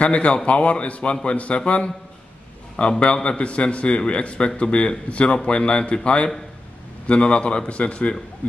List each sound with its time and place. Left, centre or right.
0.0 s a man's voice: left
2.7 s a man's voice: left